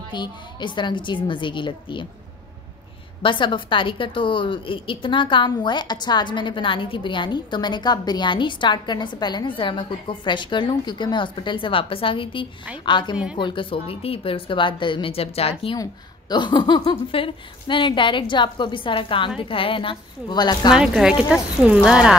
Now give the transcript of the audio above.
थी, इस तरह की चीज़ मज़े की लगती है। बस अब अफ्तारी का तो इतना काम हुआ है। अच्छा, आज मैंने बनानी थी बिरयानी, तो मैंने कहा बिरयानी स्टार्ट करने से पहले ना ज़रा मैं खुद को फ्रेश कर लूँ, क्योंकि मैं हॉस्पिटल से वापस आ गई थी, आके मुंह खोल के सो गई थी। फिर उसके बाद मैं जब जागी हूँ तो फिर मैंने डायरेक्ट जो आपको अभी सारा काम दिखाया है ना, वो वाला काम। हमारे घर कितना सुंदर।